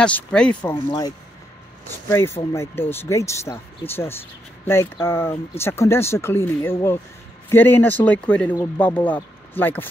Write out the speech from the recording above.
Not spray foam like those great stuff. It's just like it's a condenser cleaning. It will get in as a liquid and it will bubble up like a.